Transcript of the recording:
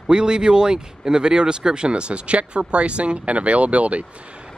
We leave you a link in the video description that says check for pricing and availability.